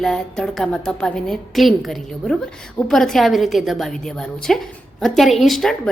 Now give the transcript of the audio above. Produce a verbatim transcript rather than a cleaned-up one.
તડકામાં તપાવીને ક્લીન કરી લો, બરાબર? ઉપરથી આવી રીતે દબાવી દેવાનું છે. અત્યારે ઇન્સ્ટન્ટ.